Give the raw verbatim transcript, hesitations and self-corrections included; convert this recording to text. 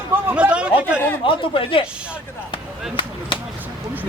Buna devam Al topu oğlum, al topu Ege.